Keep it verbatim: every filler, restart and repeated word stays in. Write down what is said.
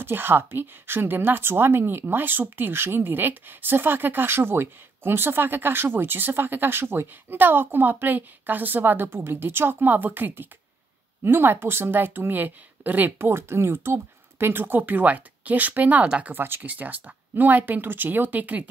Happy și îndemnați oamenii mai subtil și indirect să facă ca și voi. Cum să facă ca și voi? Ce să facă ca și voi? Îmi dau acum play ca să se vadă public. Deci eu acum vă critic. Nu mai poți să-mi dai tu mie report în YouTube pentru copyright. Că ești penal dacă faci chestia asta. Nu ai pentru ce. Eu te critic.